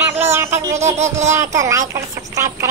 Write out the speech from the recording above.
आपने यहाँ तक वीडियो देख लिया है तो लाइक और सब्सक्राइब करें।